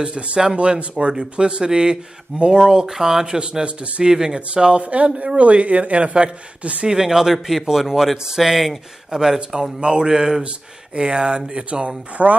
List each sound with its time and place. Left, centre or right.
0.0 s speech: right
4.0 s speech: centre
4.8 s speech: right
6.9 s speech: centre
9.1 s speech: centre
12.2 s speech: right